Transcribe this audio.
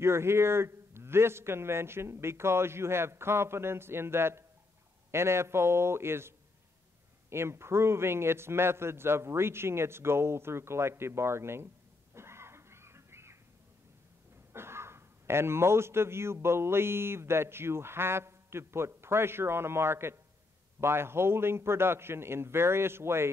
You're here this convention because you have confidence in that NFO is improving its methods of reaching its goal through collective bargaining. And most of you believe that you have to put pressure on a market by holding production in various ways.